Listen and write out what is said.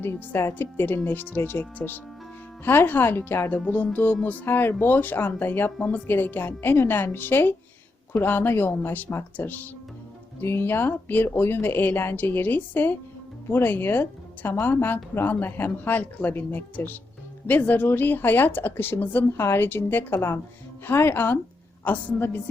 Yükseltip derinleştirecektir. Her halükarda bulunduğumuz her boş anda yapmamız gereken en önemli şey Kur'an'a yoğunlaşmaktır. Dünya bir oyun ve eğlence yeri ise burayı tamamen Kur'an'la hemhal kılabilmektir. Ve zaruri hayat akışımızın haricinde kalan her an aslında bizim